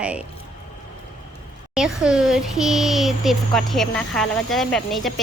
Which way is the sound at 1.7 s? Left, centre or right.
Centre.